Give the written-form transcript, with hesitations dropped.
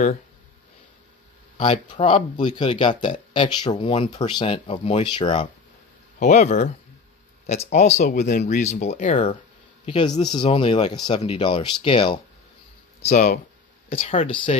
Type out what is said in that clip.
I probably could have got that extra 1% of moisture out. However, that's also within reasonable error because this is only like a $70 scale. So it's hard to say.